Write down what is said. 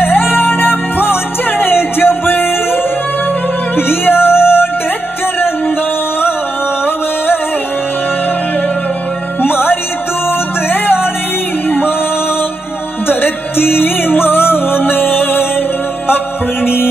फौजण जब पिया करंगावे, मारी दूध आली माँ धरती माँ ने अपनी।